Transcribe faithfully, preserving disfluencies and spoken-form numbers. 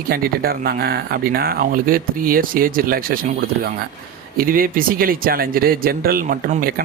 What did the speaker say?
கேண்டிடேட்டாக இருந்தாங்க அப்படின்னா அவங்களுக்கு three years age relaxation கொடுத்துருக்காங்க. இதுவே physically challenged, general மற்றும் எக்கனாமிக்.